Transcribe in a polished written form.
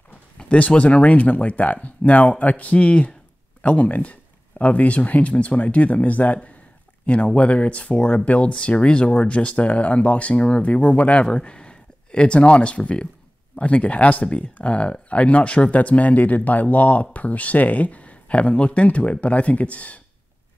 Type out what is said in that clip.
This was an arrangement like that. Now, a key element of these arrangements when I do them is that, you know, whether it's for a build series or just an unboxing or review or whatever, it's an honest review. I think it has to be. I'm not sure if that's mandated by law per se. Haven't looked into it, but I think it's